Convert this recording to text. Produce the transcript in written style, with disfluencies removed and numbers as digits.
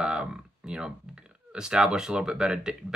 You know, established a little bit better